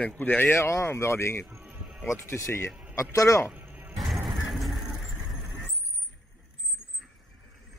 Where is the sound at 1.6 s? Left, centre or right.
Centre.